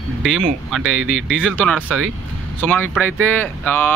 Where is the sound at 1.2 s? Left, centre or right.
Centre.